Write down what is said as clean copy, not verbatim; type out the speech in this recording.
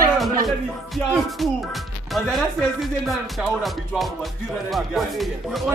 Rada ni chafu. Mazara sisi ndani taona bitu wangu masijui rada ni gani.